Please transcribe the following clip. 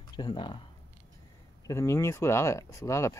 这是哪？这是明尼苏达的牌。